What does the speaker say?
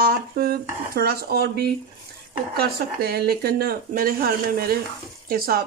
आप थोड़ा सा और भी कुक कर सकते हैं, लेकिन मेरे ख्याल में मेरे हिसाब।